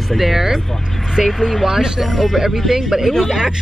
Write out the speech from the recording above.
There, safely washed over everything, but it was actually.